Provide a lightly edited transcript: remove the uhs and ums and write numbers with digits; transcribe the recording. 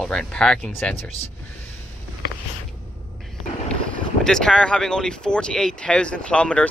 All round parking sensors. With this car having only 48,000 kilometers